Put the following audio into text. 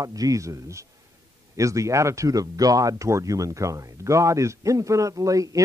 Jesus is the attitude of God toward humankind. God is infinitely,